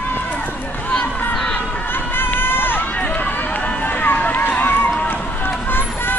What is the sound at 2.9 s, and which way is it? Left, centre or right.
Run, left.